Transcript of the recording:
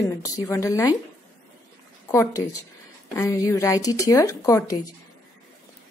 So you underline cottage and you write it here, cottage.